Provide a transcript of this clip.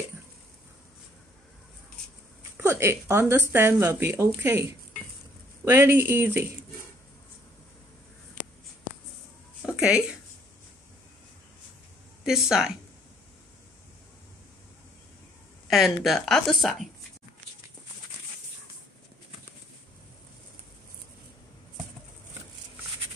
Put it on the stand will be okay. Very easy. Okay, this side and the other side.